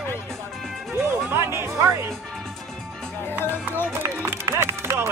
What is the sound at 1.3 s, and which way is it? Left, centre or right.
Music, right.